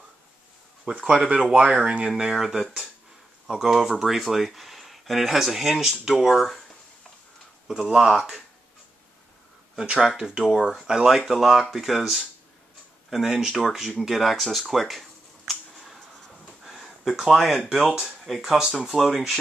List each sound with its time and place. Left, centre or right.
0.8 s speech: centre
7.6 s speech: centre
9.8 s speech: centre
16.4 s a sound: centre
18.2 s speech: centre